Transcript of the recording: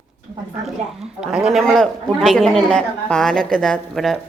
അങ്ങനെ നമ്മൾ പുഡിങ്ങിനുള്ള പാലൊക്കെ ഇതാ ഇവിടെ.